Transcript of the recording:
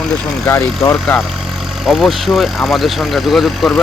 Condition গাড়ি দরকার, অবশ্যই আমাদের সঙ্গে যোগাযোগ করবেন।